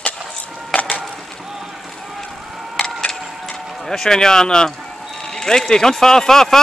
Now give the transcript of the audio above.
Sehr schön, Johanna. Richtig. Und fahr, fahr, fahr.